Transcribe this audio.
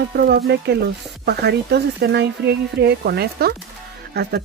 Muy probable que los pajaritos estén ahí friegue y friegue con esto hasta